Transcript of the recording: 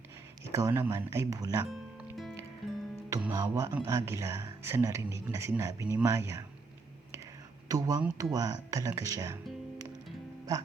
Ikaw naman ay bulak. Tumawa ang agila sa narinig na sinabi ni Maya. Tuwang-tuwa talaga siya.